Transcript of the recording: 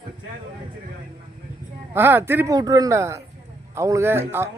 திருப்பி விட்டுருண்டா அவங்களுக்கு.